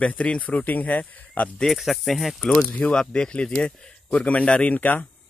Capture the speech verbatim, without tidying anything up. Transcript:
बेहतरीन फ्रूटिंग है, आप देख सकते हैं। क्लोज व्यू आप देख लीजिए कुर्ग मंडारिन का।